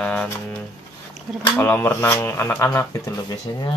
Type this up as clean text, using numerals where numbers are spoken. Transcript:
Kolam renang anak-anak gitu loh. Biasanya.